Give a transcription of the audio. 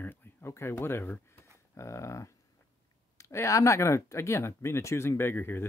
Okay, whatever. Yeah, I'm not going to, again, I'm being a choosing beggar here.